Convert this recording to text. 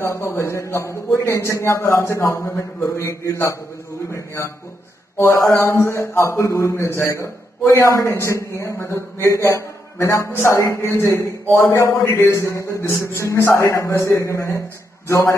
आपका बजट कम है तो कोई टेंशन नहीं, आप आराम से डाउन पेमेंट करो 1-1.5 लाख रुपए जो भी भरनी है आपको, और आराम से आपको लोन मिल जाएगा। कोई यहाँ पे टेंशन नहीं है। मतलब मेरे क्या, मैंने आपको सारी डिटेल्स दे दी, और भी आपको डिटेल्स देनी है तो डिस्क्रिप्शन में सारे नंबर्स दे रखे मैंने, जो हमारे।